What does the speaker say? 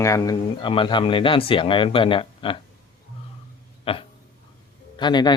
งานเอามาทำในด้านเสียงไงเพื่อนๆเนี่ยอ่ะ ถ้าในด้าน